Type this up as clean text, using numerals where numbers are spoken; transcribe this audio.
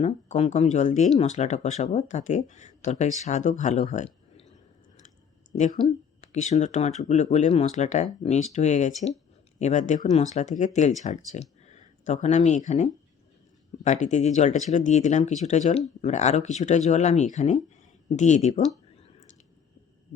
কম কম জল দিয়েই মশলাটা কষাবো, তাতে তরকারির স্বাদও ভালো হয়। দেখুন কি সুন্দর টমেটোগুলো গলে মশলাটা মিক্সড হয়ে গেছে। এবার দেখুন মশলা থেকে তেল ছাড়ছে। তখন আমি এখানে বাটিতে যে জলটা ছিল দিয়ে দিলাম কিছুটা জল। এবার আরও কিছুটা জল আমি এখানে দিয়ে দিব।